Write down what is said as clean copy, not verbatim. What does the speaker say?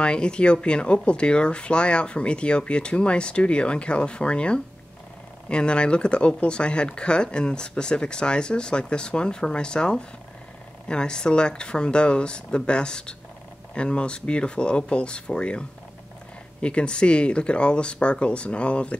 My Ethiopian opal dealer fly out from Ethiopia to my studio in California, and then I look at the opals I had cut in specific sizes, like this one for myself, and I select from those the best and most beautiful opals for you. You can see, look at all the sparkles and all of the